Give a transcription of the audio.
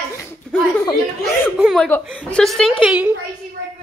Oh my god. So Stinky.